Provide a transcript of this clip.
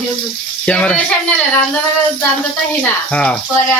Camera সামনে রান্না রান্না না। হ্যাঁ। পরে।